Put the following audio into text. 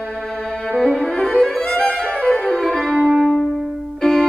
(no speech)